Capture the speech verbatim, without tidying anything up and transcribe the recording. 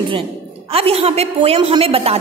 अब यहाँ पे पोयम हमें बता।